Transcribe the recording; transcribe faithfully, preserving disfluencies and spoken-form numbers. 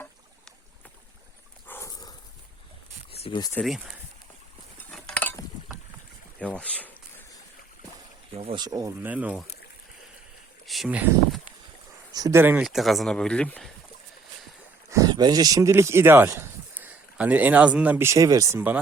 Size göstereyim. Yavaş. Yavaş ol meme o. Şimdi şu derinlikte kazanabilirim. Bence şimdilik ideal. Hani en azından bir şey versin bana.